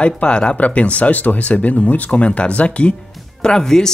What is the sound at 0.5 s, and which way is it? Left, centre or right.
Speech, left.